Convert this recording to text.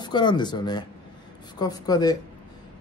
ふかなんですよね。ふかふかで。